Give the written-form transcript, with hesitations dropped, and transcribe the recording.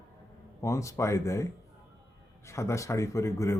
Ponds পায়ে দেয়, সাদা শাড়ি পরে ঘুরে।